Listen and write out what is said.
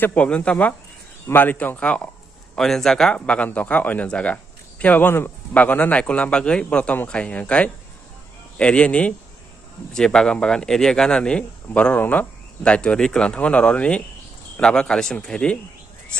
Problem tamo malik tongkha oino jaga, bagan tongkha oino jaga. Phiyaba bono bagano naikolna bagwi borok tamo khai hwnkhe area ni je bagan bagan area ganani borok rokno daityo ri kwlang thango, norok oroni rubber collection khaidi.